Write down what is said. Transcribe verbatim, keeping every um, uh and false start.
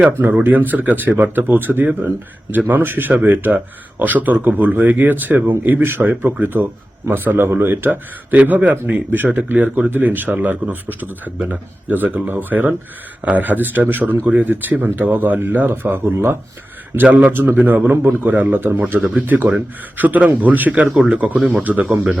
আপনার অডিয়েন্সের কাছে বার্তা পৌঁছে দিয়েবেন যে মানুষ হিসাবে এটা অসতর্ক ভুল হয়ে গিয়েছে এবং এই বিষয়ে প্রকৃত মাসালা হলো এটা। তো এভাবে আপনি বিষয়টা ক্লিয়ার করে দিলে ইনশাআল্লাহ আর কোনো অস্পষ্টতা থাকবে না। জাজাকাল্লাহ খায়রান। আর হাদিসটা আমি স্মরণ করিয়ে দিচ্ছি, মান তাওয়াদা আলিল্লাহ রাফাহুল্লাহ, যে আল্লাহর জন্য বিনয় অবলম্বন করে আল্লাহ তার মর্যাদা বৃদ্ধি করেন। সুতরাং ভুল স্বীকার করলে কখনোই মর্যাদা কমবে না।